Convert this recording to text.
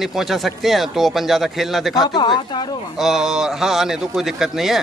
नहीं पहुंचा सकते हैं, तो अपन ज़्यादा खेलना दिखाते हुए। और हाँ आने दो, कोई दिक्कत नहीं है।